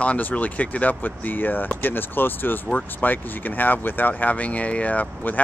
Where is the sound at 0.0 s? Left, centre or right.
Left.